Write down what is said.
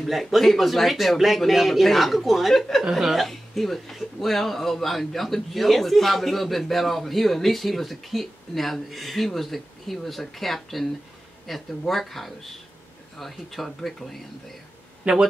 Black, but he was a rich black man in Occoquan. Uh-huh. Yeah. He was, well, Uncle Joe was probably a little bit better off. At least he was a key. Now he was a captain at the workhouse. He taught bricklaying there. Now what